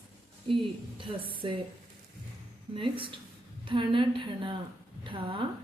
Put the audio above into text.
E ಠಸ್ಸೆ. Next ಠಣ ಠಣ, ಠ.